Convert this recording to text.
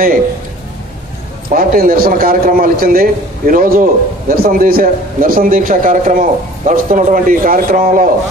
Party నిరసన కార్యక్రమాలు ఇచ్చింది. ఈరోజు నిరసన దీక్ష కార్యక్రమం నడుస్తున్నటువంటి ఈ కార్యక్రమంలో.